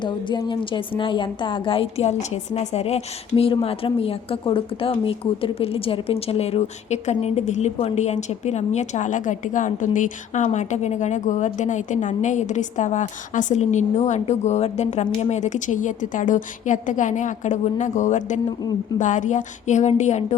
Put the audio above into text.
దౌర్జన్యం చేసినా, ఎంత అఘాయిత్యాలు చేసినా సరే మీరు మాత్రం మీ అక్క కొడుకుతో మీ కూతురు పెళ్లి జరిపించలేరు. ఇక్కడి నుండి వెళ్ళిపోండి అని చెప్పి రమ్య చాలా గట్టిగా అంటుంది. ఆ మాట వినగానే గోవర్ధన్ అయితే నన్నే ఎదిరిస్తావా అసలు నిన్ను అంటూ గోవర్ధన్ రమ్య మీదకి చెయ్యెత్తుతాడు. ఎత్తగానే అక్కడ ఉన్న గోవర్ధన్ భార్య ఏవండి అంటూ.